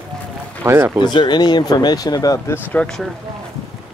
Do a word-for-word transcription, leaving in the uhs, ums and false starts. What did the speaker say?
Pineapple. Is there any information about this structure?